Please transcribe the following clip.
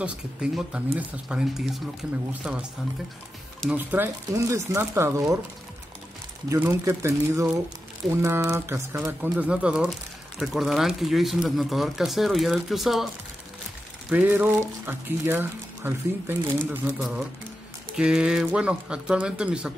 Que tengo también es transparente y eso es lo que me gusta bastante. Nos trae un desnatador. Yo nunca he tenido una cascada con desnatador. Recordarán que yo hice un desnatador casero y era el que usaba, pero aquí ya al fin tengo un desnatador que, bueno, actualmente mis